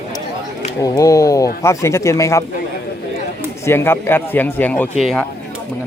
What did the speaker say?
โอ้โหภาพเสียงชัดเจนไหมครับ เสียงครับแอดเสียงโอเคฮะเหมือนกัน